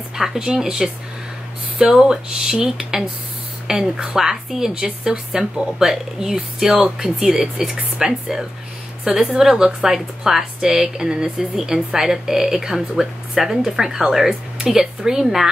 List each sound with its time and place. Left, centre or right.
0.1 s a woman's voice: centre